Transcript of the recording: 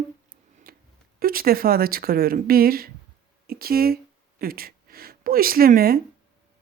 3 defa da çıkarıyorum. 1, 2, 3. Bu işlemi